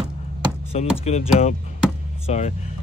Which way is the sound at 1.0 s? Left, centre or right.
Centre.